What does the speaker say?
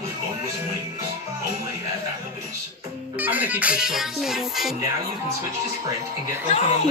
With boneless wings, only at Applebee's. I'm going to keep this short and sweet. Now you can switch to Sprint and get open.